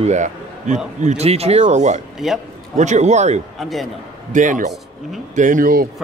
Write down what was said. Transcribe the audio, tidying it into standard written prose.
That? You teach here or what? Yep. Who are you? I'm Daniel. Daniel. Frost. Mm-hmm. Daniel.